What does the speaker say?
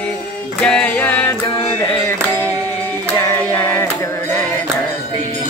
जय दुर्गे जय दुर्गति।